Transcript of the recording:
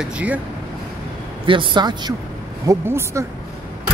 Dia, versátil, robusta.